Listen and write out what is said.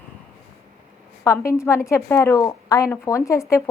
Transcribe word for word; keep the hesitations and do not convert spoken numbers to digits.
పంపించమని చెప్పారు. ఆయన ఫోన్ చేస్తే.